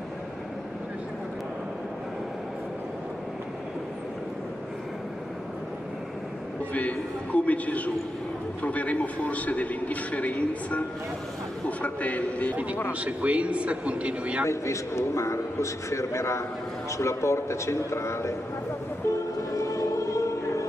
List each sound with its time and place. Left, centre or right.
6.7 s a man's voice: left
11.8 s a man's voice: left
13.0 s speech: right
14.5 s a man's voice: left
19.0 s a sound: left
19.5 s choir: left